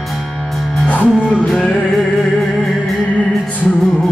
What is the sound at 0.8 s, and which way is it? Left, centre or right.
Music, left.